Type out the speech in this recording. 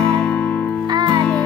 (no speech)